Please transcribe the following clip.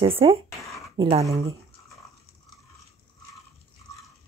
से मिला लेंगे।